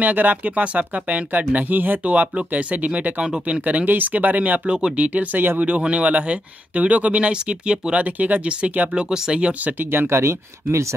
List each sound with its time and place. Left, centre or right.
0.0 s speech: right
2.0 s speech: right
8.0 s speech: right
8.5 s speech: right
9.8 s speech: right